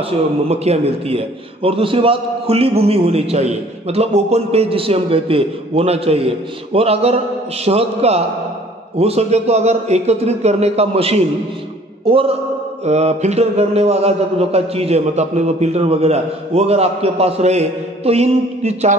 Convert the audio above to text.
मक्खियाँ मिलती है। और दूसरी बात, खुली भूमि होनी चाहिए, मतलब ओपन पेज जिसे हम कहते हैं होना चाहिए। और अगर शहद का हो सके तो अगर एकत्रित करने का मशीन और फिल्टर करने वाला जो का चीज़ है, मतलब अपने जो फिल्टर वगैरह वो अगर आपके पास रहे तो इन चार।